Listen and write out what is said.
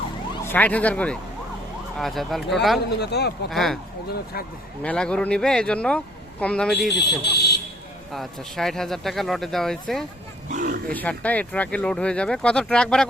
60,000 করে। আচ্ছা, তাহলে টোটাল হ্যাঁ মেলা গরু নিবে, এই জন্য কম দামে দিয়ে দিচ্ছেন। আচ্ছা, 60,000 টাকা লটে দেওয়া হয়েছে। এই শার্টটা এই ট্রাকে লোড হয়ে যাবে। কত ট্রাক ভাড়া?